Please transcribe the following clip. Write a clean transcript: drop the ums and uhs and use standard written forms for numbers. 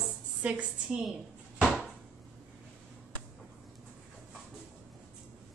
16.